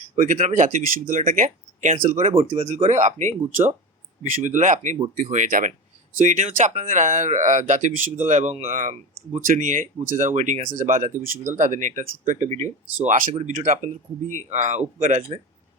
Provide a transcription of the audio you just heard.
ওই ক্ষেত্রে আপনি জাতীয় বিশ্ববিদ্যালয়টাকে ক্যান্সেল করে ভর্তি বাতিল করে আপনি গুচ্ছ বিশ্ববিদ্যালয়ে আপনি ভর্তি হয়ে যাবেন। সো এটা হচ্ছে আপনাদের আর জাতীয় বিশ্ববিদ্যালয় এবং গুচ্ছে নিয়ে, গুচ্ছে যারা ওয়েটিং আছে বা জাতীয় বিশ্ববিদ্যালয় তাদের নিয়ে একটা ছোট্ট একটা ভিডিও। সো আশা করি ভিডিওটা আপনাদের খুবই উপকার আসবে।